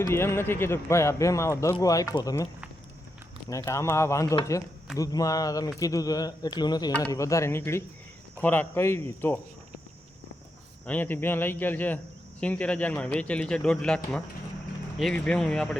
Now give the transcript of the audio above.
એમ નથી કીધું કે ભાઈ, આ ભેમાં આવો દગો આપ્યો તમે ને કે આમાં આ વાંધો છે, દૂધમાં તમે કીધું તો એટલું નથી, એનાથી વધારે નીકળી, ખોરાક કરી તો. અહીંયાથી ભેં લઈ ગયેલ છે 70,000માં, વેચેલી છે 1.5 લાખમાં. એવી ભેહું આપણે.